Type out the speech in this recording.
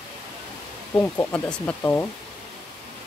Pungko ka da sa bato.